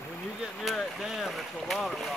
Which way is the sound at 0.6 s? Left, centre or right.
Centre.